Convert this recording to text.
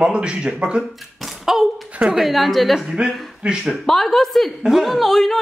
Anda düşecek. Bakın. Oh, çok eğlenceli. Gördüğünüz gibi düştü. Bay Gostil, bununla oyun